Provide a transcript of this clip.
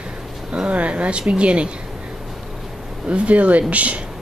Alright, match beginning. Village.